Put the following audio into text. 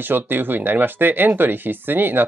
象っていう風になりまして、エントリー必須になっ